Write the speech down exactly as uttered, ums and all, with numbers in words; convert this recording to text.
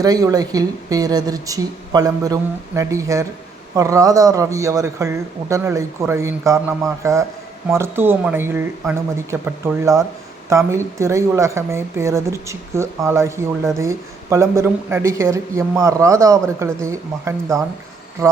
திரையுலகில் பேரதிர்ச்சி! பழம்பெரும் நடிகர் ராதாரவி அவர்கள் உடல்நலக்குறைவின் காரணமாக மருத்துவமனையில் அனுமதிக்கப்பட்டுள்ளார். தமிழ் திரையுலகமே பேரதிர்ச்சிக்கு ஆளாகியுள்ளது. பழம்பெரும் நடிகர் எம். ஆர். ராதா அவர்களது மகன்தான்.